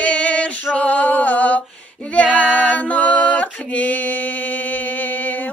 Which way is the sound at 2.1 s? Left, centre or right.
Left.